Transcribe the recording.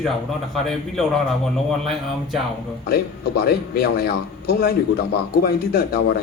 တာပေါ့နော်တခါတည်းပြီးလောက်ထားတာပေါ့လုံးဝ line အားမကျအောင်တော့ ပါတယ်ဟုတ်ပါတယ်မင်းအောင်လှိုင်ဟာဖုန်းလိုင်းတွေကိုတောင်မှကိုပိုင်သီးသန့်တာဝါတိုင်။